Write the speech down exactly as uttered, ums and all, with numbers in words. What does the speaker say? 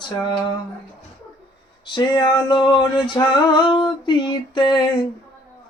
চায়। সে আলোর ঝাঁপিতে।